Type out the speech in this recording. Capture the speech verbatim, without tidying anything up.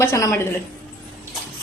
ಚೆನ್ನಾಗಿ ಮಾಡಿದಾಳೆ.